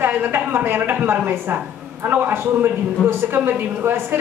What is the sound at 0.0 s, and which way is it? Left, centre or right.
A man's voice, right.